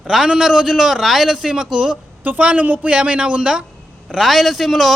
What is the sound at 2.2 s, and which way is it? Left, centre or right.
Speech, right.